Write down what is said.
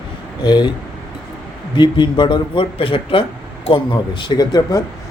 এই বিপি ইনভার্টারের উপর প্রেশারটা কম হবে, সেক্ষেত্রে আপনার।